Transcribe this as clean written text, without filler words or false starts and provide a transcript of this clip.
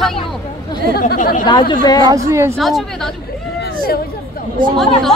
나주배. 나주에서. 나주배, 나주. 아니,